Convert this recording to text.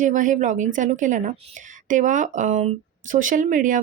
जेव्हा हे व्लॉगिंग चालू केलं ना, तेव्हा सोशल मीडिया.